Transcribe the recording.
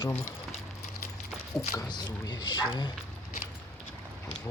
Ukazuje się.